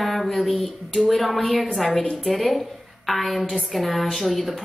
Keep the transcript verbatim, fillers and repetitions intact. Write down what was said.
Really do it on my hair because I already did it. I am just gonna show you the